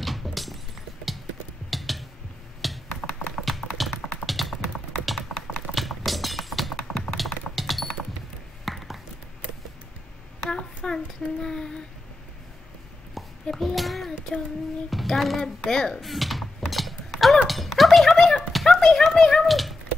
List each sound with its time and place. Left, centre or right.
0.0 s shatter: centre
1.7 s mechanisms: centre
2.6 s computer keyboard: centre
3.4 s tap: centre
4.3 s typing: centre
7.2 s a sound: centre
10.5 s a sound: centre
13.1 s babbling: centre
14.9 s a sound: centre